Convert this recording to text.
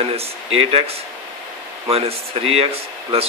Minus 8x minus 3x plus.